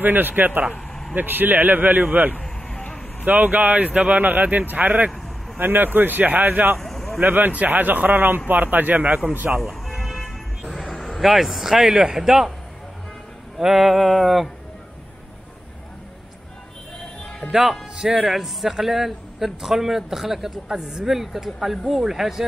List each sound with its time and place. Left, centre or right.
0.0 s a man's voice: right
3.3 s a man's voice: right
3.8 s speech: right
4.1 s a man's voice: right
5.6 s a man's voice: right
6.8 s a sound: centre
7.2 s a man's voice: right
8.5 s a man's voice: right
9.6 s vehicle: centre
11.1 s speech: centre
13.6 s a man's voice: centre
17.5 s a man's voice: centre